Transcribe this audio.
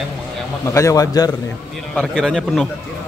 Makanya wajar nih, parkirannya penuh.